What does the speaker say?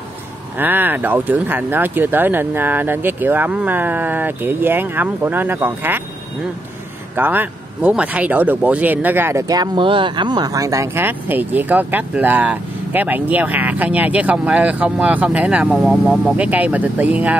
Độ trưởng thành nó chưa tới nên cái kiểu ấm, kiểu dáng ấm của nó còn khác. Còn á, muốn mà thay đổi được bộ gen nó ra được cái ấm mà hoàn toàn khác thì chỉ có cách là các bạn gieo hạt thôi nha, chứ không thể nào mà một cái cây mà tự nhiên.